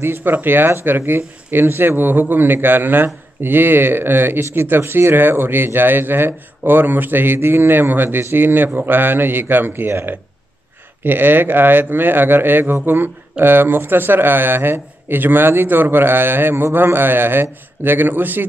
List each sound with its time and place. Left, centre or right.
0.0 s speech: right